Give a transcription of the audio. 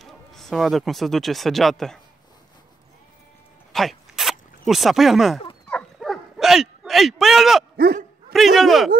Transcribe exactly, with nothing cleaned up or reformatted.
Să vadă cum se duce săgeată. Hai! Ursa, pe el, mă! Ei! Ei, pe el, mă! Prinde-l, mă!